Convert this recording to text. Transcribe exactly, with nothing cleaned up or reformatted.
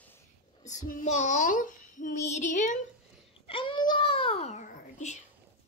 Small, medium, and large.